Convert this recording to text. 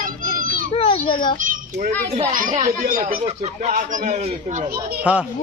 হ্যাঁ।